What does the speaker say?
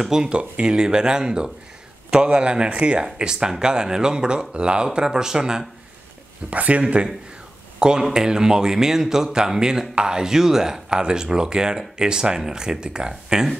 Punto y liberando toda la energía estancada en el hombro, la otra persona, el paciente, con el movimiento también ayuda a desbloquear esa energética, ¿eh?